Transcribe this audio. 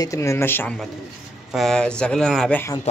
زهقت من النش عامة. فالزغلله أنا هبيعها انتوا.